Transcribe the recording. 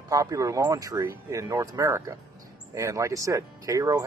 Popular lawn tree in North America. And like I said, Cairo.